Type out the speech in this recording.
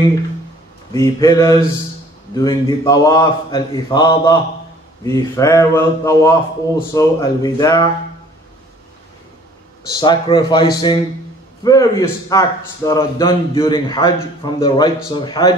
The pillars, doing the tawaf al-ifada, the farewell tawaf also, al-wida', sacrificing, various acts that are done during Hajj from the rites of Hajj.